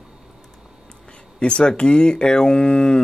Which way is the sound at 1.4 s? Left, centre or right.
Left.